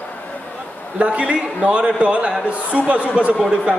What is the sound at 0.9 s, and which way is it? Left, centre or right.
A man's voice, right.